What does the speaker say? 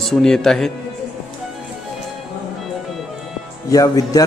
दिसून येत आहेत. या.